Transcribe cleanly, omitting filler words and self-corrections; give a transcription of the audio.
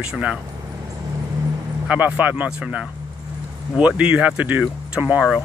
From now? How about 5 months from now? What do you have to do tomorrow?